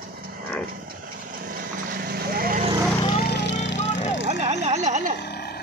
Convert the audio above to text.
هل هل هل هل.